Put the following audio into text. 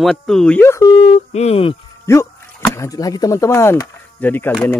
Muat tuh, yuhu. Yuk, kita lanjut lagi teman-teman. Jadi kalian yang